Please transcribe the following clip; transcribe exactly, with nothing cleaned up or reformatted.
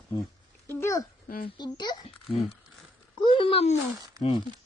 ಹ್ಮ್. ಇದು ಇದು ಹ್ಮ್. ಕುಯ್ಮಮ್ಮ. ಹ್ಮ್.